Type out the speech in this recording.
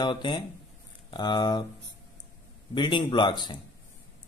होते हैं? Building blocks हैं।